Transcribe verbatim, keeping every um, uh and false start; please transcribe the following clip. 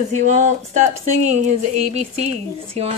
He won't stop singing his A B Cs. He wants.